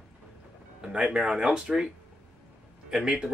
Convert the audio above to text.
A Nightmare on Elm Street, and Meet the